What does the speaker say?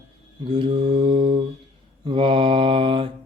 Guru Waheguru.